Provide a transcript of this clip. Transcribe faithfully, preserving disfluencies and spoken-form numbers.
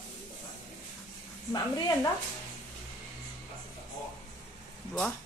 Mak merian dah. Wah.